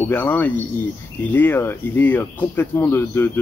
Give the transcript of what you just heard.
Oberlin, il est complètement de